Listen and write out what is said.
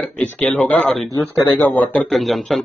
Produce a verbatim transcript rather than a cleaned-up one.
Scale होगा और reduce करेगा वाटर कंजम्पशन।